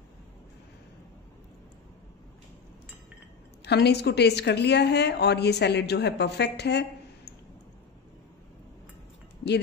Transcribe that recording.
हमने इसको टेस्ट कर लिया है और ये सैलेड जो है परफेक्ट है। ये।